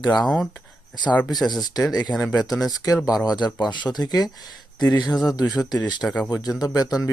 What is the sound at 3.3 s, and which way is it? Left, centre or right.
Speech, left.